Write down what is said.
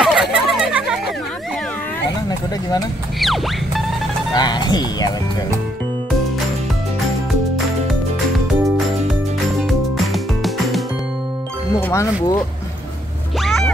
Maaf ya. Mana naik kuda gimana? Nah, iya betul. Mau kemana, Bu?